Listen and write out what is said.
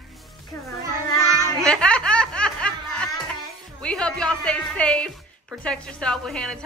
Coronavirus. We hope y'all stay safe. Protect yourself with hand.